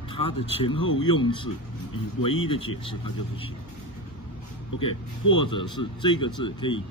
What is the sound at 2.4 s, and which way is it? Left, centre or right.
Speech, centre.